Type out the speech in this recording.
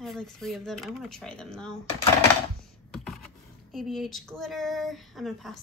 I have like 3 of them. I want to try them though. ABH glitter. I'm gonna pass.